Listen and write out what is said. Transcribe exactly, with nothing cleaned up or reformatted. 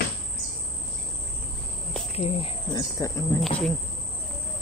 Okey, nak start memancing.